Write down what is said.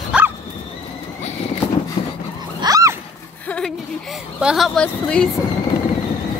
Ah! Ah! Well, help us, please.